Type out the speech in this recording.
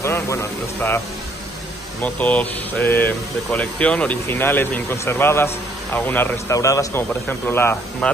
Bueno, nuestras motos de colección, originales, bien conservadas, algunas restauradas, como por ejemplo la